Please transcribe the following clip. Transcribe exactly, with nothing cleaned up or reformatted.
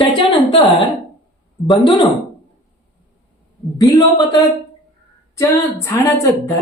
त्याच्यानंतर बंधूनो, बिल्वपत्राच्या झाडाचं.